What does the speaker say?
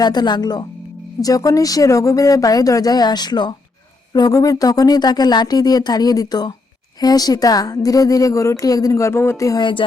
বেড়াতে লাগলো। যখনই সে রঘুবীরের বাড়ির দরজায় আসলো, রঘুবীর তখনই তাকে লাঠি দিয়ে তাড়িয়ে দিত। হ্যাঁ সীতা, ধীরে ধীরে গরুটি একদিন গর্ভবতী হয়ে যায়।